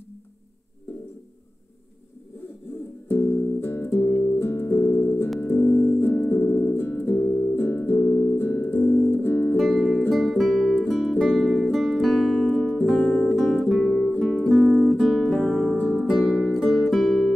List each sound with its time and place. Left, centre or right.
3.1 s music: left
9.6 s music: centre
12.4 s music: left
13.7 s music: centre
14.5 s music: centre
15.8 s music: left
16.2 s music: centre